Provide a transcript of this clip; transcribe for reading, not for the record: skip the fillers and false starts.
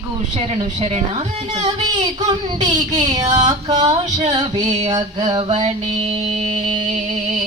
ಶರಣು ಶರಣಾರ್ಥಿಗಳೇ. ಗುಂಡಿಗೆ ಆಕಾಶವೇ ಅಗವಣೆ.